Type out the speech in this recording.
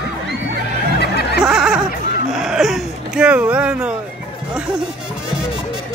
Qué bueno.